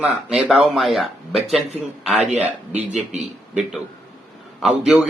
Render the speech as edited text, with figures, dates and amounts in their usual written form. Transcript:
നേതാവുമായ ബച്ചൻ സിംഗ് ആര്യ BJP വിട്ടു. ഔദ്യോഗിക.